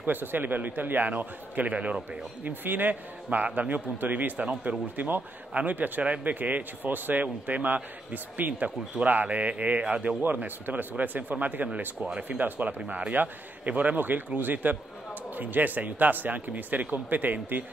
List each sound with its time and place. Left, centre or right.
0.0 s a man's voice: right
2.4 s a man's voice: right